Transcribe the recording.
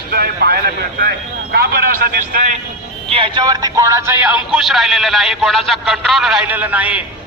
दिसतंय, पाहायला मिळतंय. का बरं असं दिसतंय की याच्यावरती कोणाचाही अंकुश राहिलेला नाही, कोणाचा कंट्रोल राहिलेला नाही.